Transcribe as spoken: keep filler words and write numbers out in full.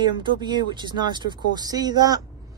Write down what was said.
M W, which is nice to of course see that.